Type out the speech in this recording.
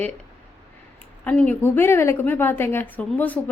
And நீங்கள் குபேர விளக்குமே பார்த்தேங்க, ரொம்ப சூப்பர்.